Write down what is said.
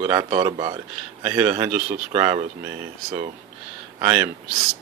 What I thought about it. I hit 100 subscribers, man. So I am.